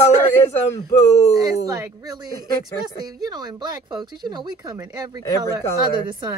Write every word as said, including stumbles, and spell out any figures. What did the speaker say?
Colorism, boo. It's like really, especially, you know, in black folks, you know, we come in every color, Every color. Under the sun.